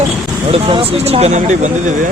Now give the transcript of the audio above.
ನೋಡಿ ಫ್ರೆಂಡ್ಸ್, ಈ ಚಿಕನ್ ಅಂಗಡಿ ಬಂದಿದ್ದೀವಿ.